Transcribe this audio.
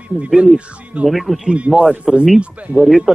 Vzeli na nek način z moje strani, verjetno.